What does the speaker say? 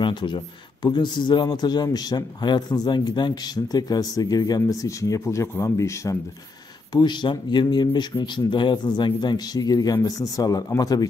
Ercüment Hoca. Bugün sizlere anlatacağım işlem hayatınızdan giden kişinin tekrar size geri gelmesi için yapılacak olan bir işlemdir. Bu işlem 20-25 gün içinde hayatınızdan giden kişiyi geri gelmesini sağlar. Ama tabii